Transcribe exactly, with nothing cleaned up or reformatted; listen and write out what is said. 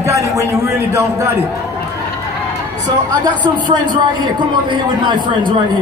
Got it when you really don't got it. So I got some friends right here. Come over here with my friends right here.